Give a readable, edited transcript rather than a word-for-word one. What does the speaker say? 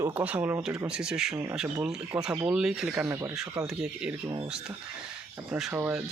ও কথা বলার মতো এরকম সিচুয়েশন আসে, কথা বললেই খালি কান্না করে। সকাল থেকে এরকম অবস্থা। আপনারা সবাই।